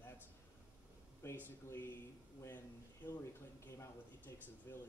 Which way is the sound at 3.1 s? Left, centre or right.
Left.